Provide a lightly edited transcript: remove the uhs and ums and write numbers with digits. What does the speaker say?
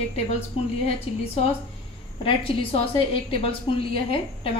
1 table spoon लिया है chilli sauce, red chilli sauce है 1 टेबल स्पून लिया है।